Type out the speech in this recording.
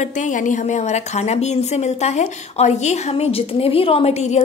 करते हैं, यानी हमें हमारा खाना भी इनसे मिलता है और ये हमें जितने भी रॉ मटेरियल।